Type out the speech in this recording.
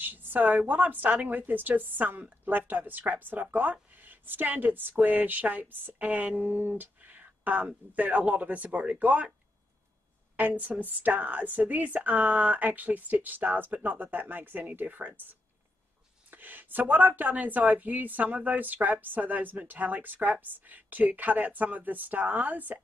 So what I'm starting with is just some leftover scraps that I've got, standard square shapes and that a lot of us have already got, and some stars. So these are actually stitched stars, but not that that makes any difference. So what I've done is I've used some of those scraps, so those metallic scraps, to cut out some of the stars.